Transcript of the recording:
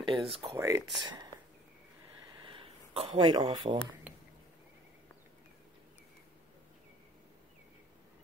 Is quite, quite awful.